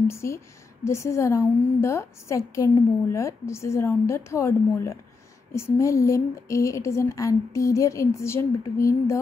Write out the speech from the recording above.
See, this is around the second molar, this is around the third molar. इसमें limb A, it is an anterior incision between the